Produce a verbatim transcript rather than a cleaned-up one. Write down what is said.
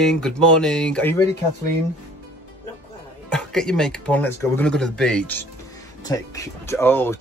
Good morning. Are you ready, Kathleen? Not quite. Get your makeup on, let's go. We're gonna go to the beach. Take, oh,